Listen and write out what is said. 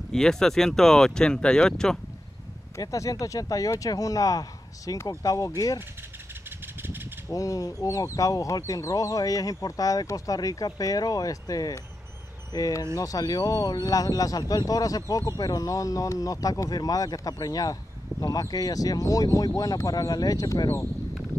¿Y esta 188? Esta 188 es una 5 octavos Gear, un octavo Holstein rojo. Ella es importada de Costa Rica, pero no salió, la saltó el toro hace poco, pero no está confirmada que está preñada. Nomás que ella sí es muy muy buena para la leche, pero